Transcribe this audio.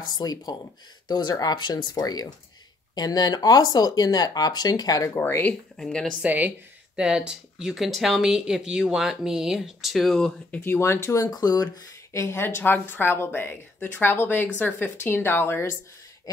Sleep Home. Those are options for you. And then also in that option category, I'm going to say that you can tell me if you want to include a hedgehog travel bag. The travel bags are $15.